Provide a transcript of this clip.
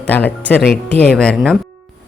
തിളച്ച് റെഡിയായി വരണം.